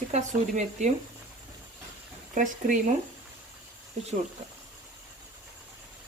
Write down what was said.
Kasuri മെത്തിയും fresh ക്രീമും ഒഴിച്ചു കൊടുക്കുക.